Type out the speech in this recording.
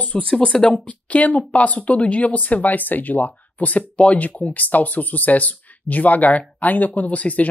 Se você der um pequeno passo todo dia, você vai sair de lá. Você pode conquistar o seu sucesso devagar, ainda quando você esteja